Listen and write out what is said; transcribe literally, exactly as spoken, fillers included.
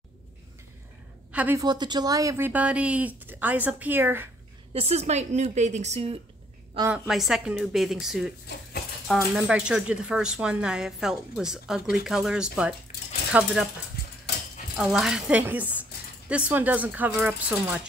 Happy fourth of July, everybody. Eyes up here. This is my new bathing suit. Uh, my second new bathing suit. Um, remember I showed you the first one I felt was ugly colors, but covered up a lot of things. This one doesn't cover up so much.